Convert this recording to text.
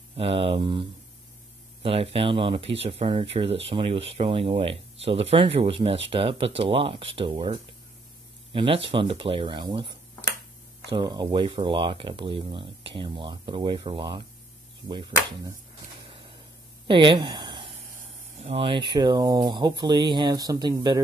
That I found on a piece of furniture that somebody was throwing away. So the furniture was messed up, but the lock still worked. And that's fun to play around with. So a wafer lock, I believe, not a cam lock, but a wafer lock. There's wafers in there. There you go. I shall hopefully have something better.